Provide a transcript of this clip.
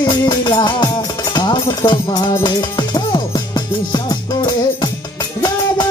দিলাম তোমারে। বিশ্বাস করে।